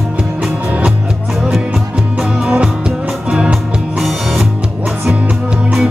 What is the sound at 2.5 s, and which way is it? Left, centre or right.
Music, centre.